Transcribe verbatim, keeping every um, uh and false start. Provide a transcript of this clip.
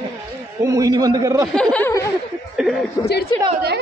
वो मुंह ही नहीं बंद कर रहा। चिड़चिड़ा हो जाएगा।